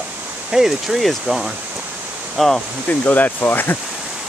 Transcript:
Hey, the tree is gone. Oh, it didn't go that far.